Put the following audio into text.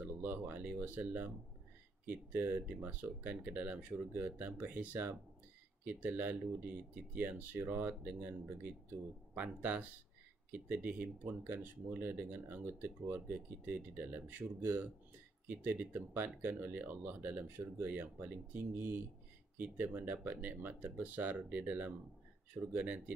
Sallallahu alaihi wasallam. Kita dimasukkan ke dalam syurga tanpa hisab. Kita lalu di titian sirat dengan begitu pantas. Kita dihimpunkan semula dengan anggota keluarga kita di dalam syurga. Kita ditempatkan oleh Allah dalam syurga yang paling tinggi. Kita mendapat nikmat terbesar di dalam syurga nanti.